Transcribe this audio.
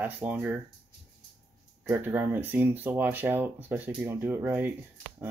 Last longer. Directorgarment seems to wash out, especially if you don't do it right.